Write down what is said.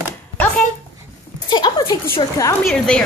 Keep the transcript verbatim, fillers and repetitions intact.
Okay. Take, I'm gonna take the shortcut. I'll meet her there.